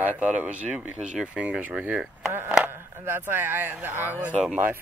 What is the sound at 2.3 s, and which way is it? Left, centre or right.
Speech, right.